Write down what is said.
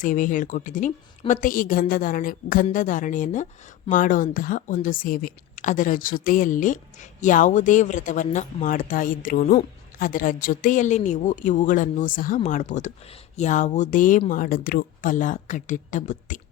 ಸೇವೆ ಹೇಳ್ಕೊಟ್ಟಿದ್ದೀನಿ. ಮತ್ತು ಈ ಗಂಧಧಾರಣೆಯನ್ನು ಮಾಡುವಂತಹ ಒಂದು ಸೇವೆ, ಅದರ ಜೊತೆಯಲ್ಲಿ ಯಾವುದೇ ವ್ರತವನ್ನು ಮಾಡ್ತಾ ಇದ್ರೂ ಅದರ ಜೊತೆಯಲ್ಲಿ ನೀವು ಇವುಗಳನ್ನು ಸಹ ಮಾಡ್ಬೋದು. ಯಾವುದೇ ಮಾಡಿದ್ರೂ ಫಲ ಕಟ್ಟಿಟ್ಟ ಬುತ್ತಿ.